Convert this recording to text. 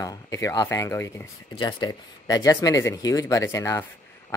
If you're off angle, you can adjust it. The adjustment isn't huge, but it's enough.